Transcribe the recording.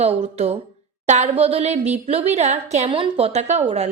উড়ত, তার বদলে বিপ্লবীরা কেমন পতাকা ওড়াল।